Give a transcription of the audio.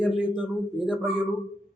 నేతలు, పేద ప్రజలు.